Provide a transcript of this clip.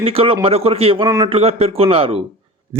ఎన్నికల్లో మరొకరికి ఇవ్వనున్నట్లుగా పేర్కొన్నారు.